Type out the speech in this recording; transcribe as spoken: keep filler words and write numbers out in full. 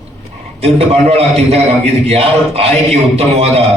ದುಡ್ಡು ಬಂಡವಾಳ ಹಾಕ್ತಿದ್ದಾಗ ನಮ್ಗೆ ಇದಕ್ಕೆ ಯಾರು ಆಯ್ಕೆ ಉತ್ತಮವಾದ.